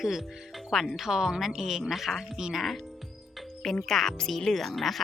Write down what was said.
คือขวัญทองนั่นเองนะคะ นี่นะ เป็นกาบสีเหลืองนะคะ